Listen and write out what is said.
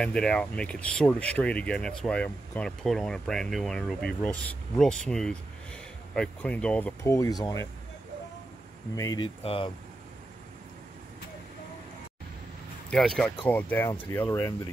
Bend it out and make it sort of straight again. That's why I'm going to put on a brand new one. It'll be real, real smooth. I cleaned all the pulleys on it, made it, guys got called down to the other end of the